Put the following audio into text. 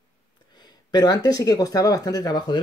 Pero antes sí que costaba bastante trabajo de